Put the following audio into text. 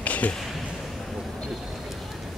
け。